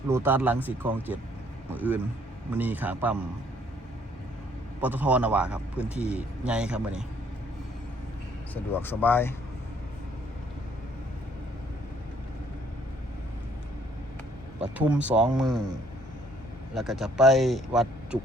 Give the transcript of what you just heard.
โลตัสรังสิตคลอง7มื้ออื่นมื้อนี้ข้างปั๊มปตทนวาครับ พื้นที่ใหญ่ครับมื้อนี้ สะดวกสบาย ปทุม2มื้อ แล้วก็จะไปวัดจุก